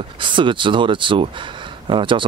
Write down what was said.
四个指头的植物，叫什？